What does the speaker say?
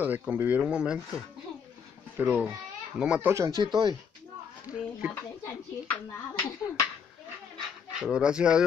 De convivir un momento. Pero no mató chanchito hoy. Sí, maté chanchito, nada. Pero gracias a Dios.